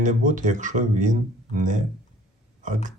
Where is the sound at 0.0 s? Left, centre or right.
Right.